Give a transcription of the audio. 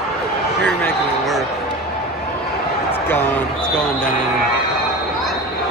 Here making it work. It's gone. It's gone down.